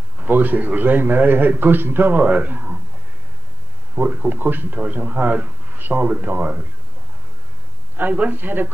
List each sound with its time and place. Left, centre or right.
0.2 s a man's voice: right
3.9 s a man's voice: right
8.0 s a man's voice: right